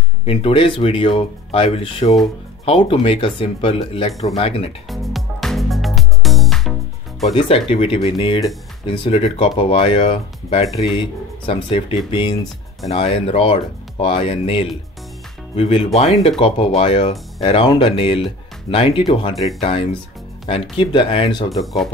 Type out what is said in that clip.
In today's video, I will show how to make a simple electromagnet. For this activity, we need insulated copper wire, battery, some safety pins, an iron rod or iron nail. We will wind the copper wire around a nail 90 to 100 times and keep the ends of the copper